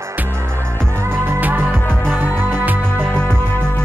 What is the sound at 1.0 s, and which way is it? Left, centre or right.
Music, right.